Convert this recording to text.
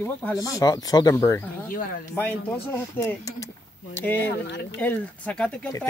Equivoco, es alemán. Soderbergh. Va, entonces, el zacate que él trae.